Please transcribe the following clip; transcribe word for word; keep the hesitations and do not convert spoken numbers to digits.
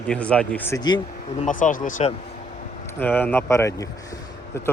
Задніх сидінь, масаж лише е, на передніх.